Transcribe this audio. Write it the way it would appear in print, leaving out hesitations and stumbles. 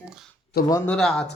তো বন্ধুরা, আজ।